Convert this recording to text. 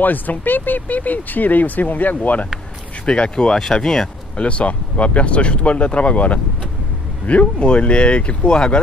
Positron, pi, pi, pi, pi, tirei, vocês vão ver agora. Deixa eu pegar aqui a chavinha. Olha só, eu aperto, só escuto o barulho da trava agora. Viu, moleque? Porra, agora.